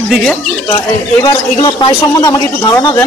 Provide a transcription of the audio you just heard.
দিকে। তা এবার এগুলো প্রাইস সম্বন্ধে আমাকে একটু ধারণা দেন।